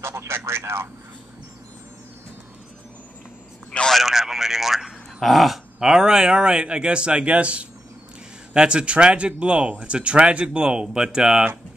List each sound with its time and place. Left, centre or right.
0.0 s speech: right
4.0 s speech: centre
5.8 s speech: centre